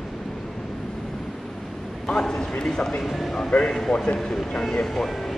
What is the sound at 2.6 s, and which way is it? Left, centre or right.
Speech, left.